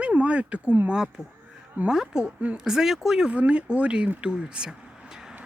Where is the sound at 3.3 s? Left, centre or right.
Right.